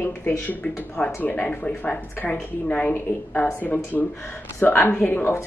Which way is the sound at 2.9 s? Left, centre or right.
Left.